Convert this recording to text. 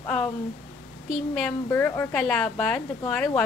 team member or kalaban. Kunwari,